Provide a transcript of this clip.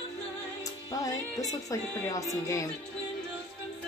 But this looks like a pretty awesome game.